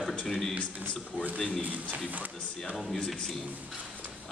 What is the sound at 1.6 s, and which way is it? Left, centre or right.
Speech, right.